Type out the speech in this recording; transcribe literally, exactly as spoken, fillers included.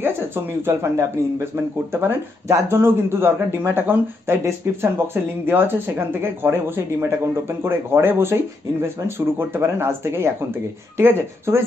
আছে? So mutual ফান্ডে আপনি ইনভেস্টমেন্ট করতে পারেন, যার জন্যও কিন্তু দরকার ডিম্যাট অ্যাকাউন্ট। তাই ডেসক্রিপশন বক্সে লিঙ্ক দেওয়া আছে, সেখান থেকে ঘরে বসেই demat account open করে ঘরে বসেই ইনভেস্টমেন্ট শুরু করতে পারেন আজ থেকেই, এখন থেকেই, ঠিক আছে? সো।